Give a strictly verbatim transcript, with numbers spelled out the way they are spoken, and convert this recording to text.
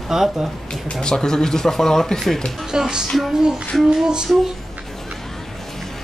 Ah, tá. Tá explicado. Só que eu joguei os dois pra fora na hora perfeita.